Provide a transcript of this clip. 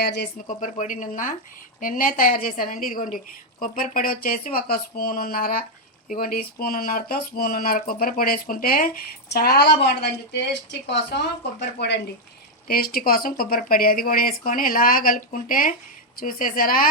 తయారు చేసిన కొబ్బరి పొడి నిన్నే తయారు చేశానండి. ఇదిగోండి కొబ్బరి పొడి వచ్చేసి ఒక స్పూన్ ఉన్నర. ఇదిగోండి ఈ స్పూన్ ఉన్నరతో స్పూన్ ఉన్నర కొబ్బరి పొడి వేసుకుంటే చాలా బాగుంటుందండి. టేస్టీ కోసం కొబ్బరి పొడి అండి, టేస్టీ కోసం కొబ్బరి పొడి అది కూడా వేసుకొని ఇలా కలుపుకుంటే చూసేసారా.